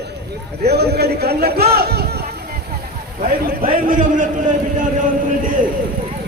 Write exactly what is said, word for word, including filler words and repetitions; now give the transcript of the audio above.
రేవంత్ రెడ్డి కళ్ళకు బైర్లు బైర్లు గమ్మినట్టున్నాయి బిడ్డ రేవంత్ రెడ్డి.